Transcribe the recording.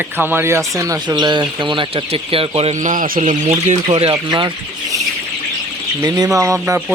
খামারি আছেন আসলে তেমন একটা টেক কেয়ার করেন না। আসলে মুরগির ঘরে আপনার মিনিমাম আপনার